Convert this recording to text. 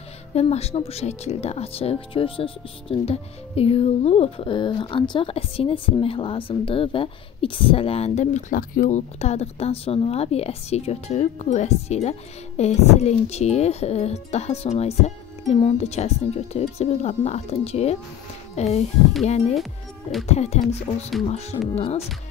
Və maşını bu şəkildə açırıq. Görürsünüz, üstündə yuyulub, ancaq əskiyini silmək lazımdır və iç hissələrində mütləq yuyulub qurtardıqdan sonra bir əski götürüb quru əski ilə silin ki, daha sonra isə limon da içərisinə götürüb zibil qabına atın ki, yəni tərtəmiz olsun maşınınız.